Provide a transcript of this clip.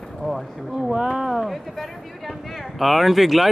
Oh, I see what you mean. Wow. There's a better view down there. Aren't we glad?